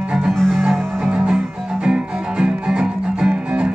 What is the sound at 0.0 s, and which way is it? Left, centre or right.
Music, centre.